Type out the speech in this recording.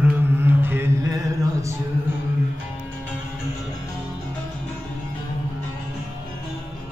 Teller açılır.